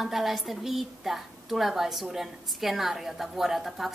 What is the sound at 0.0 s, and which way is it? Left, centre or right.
A woman's voice, centre.